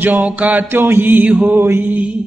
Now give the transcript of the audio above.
ज्यों का त्यों ही होई।